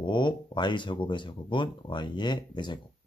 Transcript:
y제곱의 제곱은 y의 4제곱.